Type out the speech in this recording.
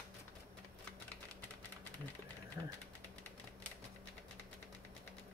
Right there.